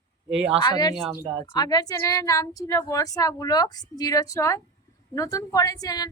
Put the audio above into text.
এই আশা নিয়ে আমরা আছি। আগের চ্যানেলের নাম ছিল বর্ষা ব্লগস 06। নতুন করে চ্যানেল।